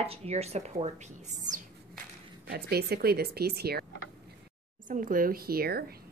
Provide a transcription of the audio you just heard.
Your support piece. That's basically this piece here. Some glue here.